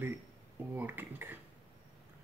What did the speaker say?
Working.